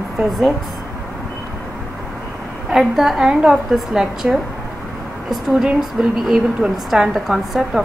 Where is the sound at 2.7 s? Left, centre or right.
Centre.